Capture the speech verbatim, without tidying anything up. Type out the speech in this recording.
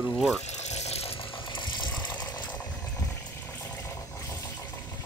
Work.